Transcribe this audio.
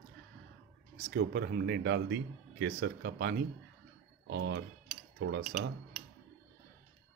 इसके ऊपर हमने डाल दी केसर का पानी और थोड़ा सा।